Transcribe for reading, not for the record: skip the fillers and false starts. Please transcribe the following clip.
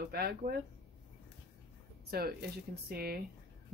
Bag with. So as you can see,